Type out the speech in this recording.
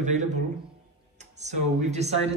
Available. So we've decided.